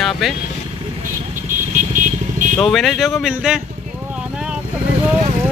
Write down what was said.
यहाँ पे। तो वेडनेसडे को मिलते हैं।